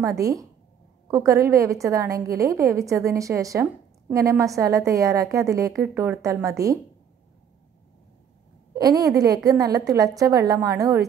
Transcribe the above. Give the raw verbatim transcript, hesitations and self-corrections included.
മതി. കുക്കറിൽ വേവിച്ചതാണെങ്കിൽ വേവിച്ചതിന് ശേഷം ഇങ്ങനെ മസാല തയ്യാറാക്കി അതിലേക്ക് ഇട്ട് കൊടുത്താൽ മതി. ഇനി ഇതിലേക്ക് നല്ല തിളച്ച വെള്ളമാണ് ഒഴിച്ച്.